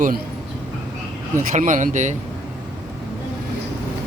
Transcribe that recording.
이건 살만한데.